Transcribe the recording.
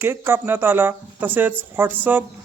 Cake कापण्यात आला. तसेच व्हॉट्सअप.